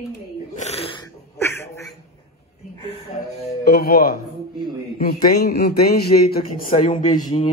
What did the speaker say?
Ô, vó, não tem jeito aqui de sair um beijinho.